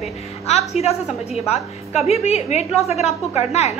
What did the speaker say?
आप सीधा सा समझिए बात, कभी भी वेट लॉस अगर आपको करना है ना।